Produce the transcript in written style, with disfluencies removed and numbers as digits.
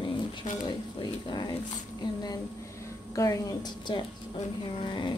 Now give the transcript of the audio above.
Trollo for you guys, and then going into depth on her.